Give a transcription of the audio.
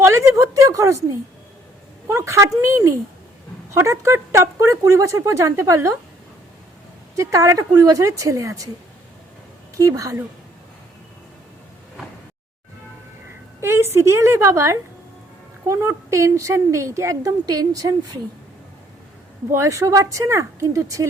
কলেজে ভর্তিও খরচ নেই, কোনো খাটনিই নেই। হঠাৎ করে টপ করে 20 বছর পর জানতে পারলো যে তার একটা 20 বছরের ছেলে আছে। কি ভালো। এই সিরিয়ালে বাবার কোনো টেনশন নেই, একদম টেনশন ফ্রি। বয়সও বাড়ছে না, কিন্তু ছেলে।